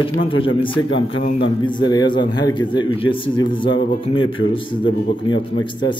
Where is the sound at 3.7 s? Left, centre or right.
Left.